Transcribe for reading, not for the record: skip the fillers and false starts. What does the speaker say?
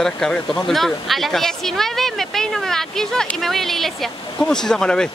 Estarás tomando el pelo. A las 19 me peino, me maquillo y me voy a la iglesia. ¿Cómo se llama la bestia?